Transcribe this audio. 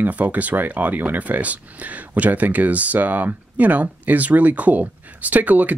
A Focusrite audio interface, which I think is, you know, is really cool. Let's take a look at